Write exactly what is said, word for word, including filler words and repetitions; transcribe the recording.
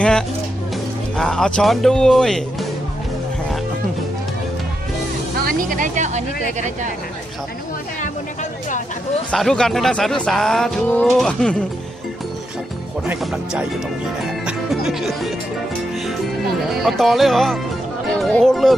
ฮะ อ่าเอาช้อนด้วย นะฮะ เอาอันนี้ก็ได้เจ้า อันนี้เลยก็ได้เจ้า ครับ อนุโมทนาบุญนะคะลูกหล่อสาธุ สาธุกันนะสาธุสาธุ ครับคนให้กำลังใจอยู่ตรงนี้นะฮะ เอาต่อเลยเหรอ โอ้โหเริ่ม